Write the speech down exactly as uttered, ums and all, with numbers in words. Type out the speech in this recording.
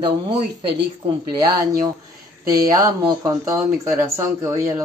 Un muy feliz cumpleaños. Te amo con todo mi corazón, que hoy es